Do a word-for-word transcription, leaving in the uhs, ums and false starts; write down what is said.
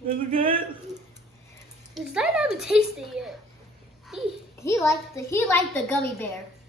Is it good? It's not even tasting it. He, he liked the he liked the gummy bear.